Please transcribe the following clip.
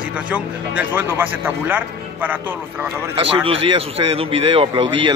Situación del sueldo base tabular para todos los trabajadores de Hace unos días usted en un video aplaudía.